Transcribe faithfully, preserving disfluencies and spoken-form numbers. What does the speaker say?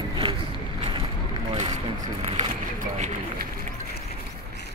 More expensive.